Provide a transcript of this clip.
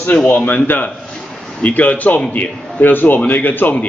是我们的一个重点，这就是我们的一个重点。